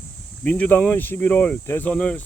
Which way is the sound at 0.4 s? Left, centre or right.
Centre.